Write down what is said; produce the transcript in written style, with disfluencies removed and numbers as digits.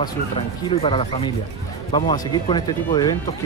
Espacio tranquilo y para la familia. Vamos a seguir con este tipo de eventos que